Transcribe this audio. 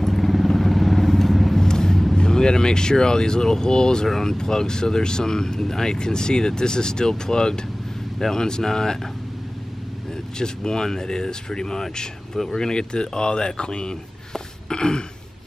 And we got to make sure all these little holes are unplugged. So there's some, I can see that this is still plugged. That one's not. Just one that is pretty much. But we're going to get all that clean.